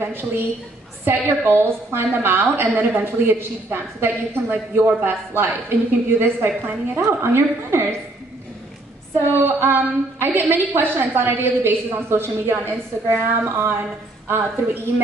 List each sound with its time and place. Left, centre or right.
0.0 s a woman's voice: right
9.3 s a woman's voice: right